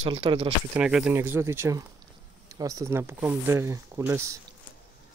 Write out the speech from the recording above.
Salutare, dragi prieteni ai grădinii exotice! Astăzi ne apucăm de cules.